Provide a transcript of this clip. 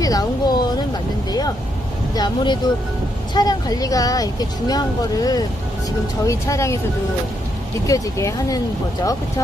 나온 거는 맞는데요. 이제 아무래도 차량 관리가 이렇게 중요한 거를 지금 저희 차량에서도 느껴지게 하는 거죠. 그쵸?